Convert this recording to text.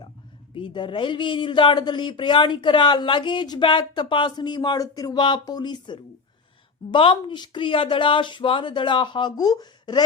Bidar railway ನಿಲ್ದಾಣದಲ್ಲಿ ಪ್ರಯಾಣಿಕರ luggage bag ತಪಾಸಣೆ ಮಾಡುತ್ತಿರುವ ಪೊಲೀಸರು. ಬಾಂಬ್ ನಿಷ್ಕ್ರಿಯ ದಳ, ಶ್ವಾನದಳ ಹಾಗೂ.